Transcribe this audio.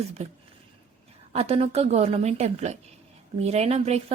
Husband. అతను ఒక government employee. మీరైనా బ్రేక్ఫాస్ట్.